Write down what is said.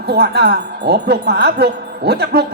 ตัวหน้า โอ้ ปลุกมาปลุก โอ้ จะปลุก